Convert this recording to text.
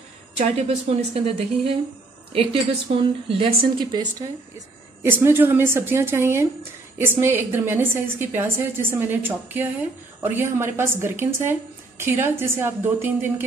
4 tablespoon इसके अंदर दही है, 1 टेबलस्पून लहसुन की पेस्ट है। इसमें जो हमें सब्जियां चाहिए, इसमें एक दरमियानी साइज की प्याज है जिसे मैंने चॉप किया है, और यह हमारे पास गरकिन्स है, खीरा जिसे आप 2-3 दिन के।